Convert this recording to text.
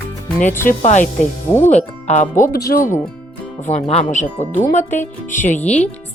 Не чіпайте вулик або бджолу. Вона може подумати, що їй